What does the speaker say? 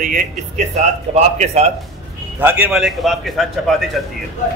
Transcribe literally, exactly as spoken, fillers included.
ये इसके साथ कबाब के साथ, धागे वाले कबाब के साथ चपाती चलती है।